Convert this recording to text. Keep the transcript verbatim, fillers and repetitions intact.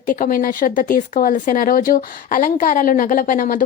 ప్రత్యేకమైన శ్రద్ధ తీసుకోవాల్సిన రోజు. అలంకారాలు, నగలపైన మధు.